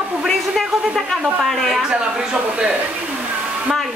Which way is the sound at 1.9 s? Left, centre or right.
Centre.